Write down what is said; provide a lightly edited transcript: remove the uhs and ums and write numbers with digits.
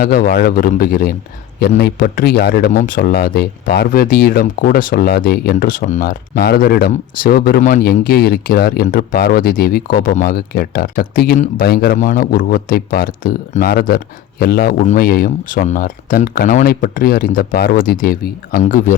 வாழ விரும்புகிறேன். என்னை பற்றி யாரிடமும் சொல்லாதே, பார்வதியிடம் கூட சொல்லாதே என்று சொன்னார். நாரதரிடம் சிவபெருமான் எங்கே இருக்கிறார் என்று பார்வதி தேவி கோபமாக கேட்டார். சக்தியின் பயங்கரமான உருவத்தை பார்த்து நாரதர் எல்லா உண்மையையும் சொன்னார். தன் கணவனை பற்றி அறிந்த பார்வதி தேவி அங்கு